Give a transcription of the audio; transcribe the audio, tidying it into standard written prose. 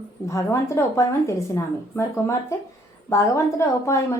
భగవంతుడే ఉపాయం అని తెలిసినామె. మరి కుమార్తె భగవంతుడే ఉపాయం.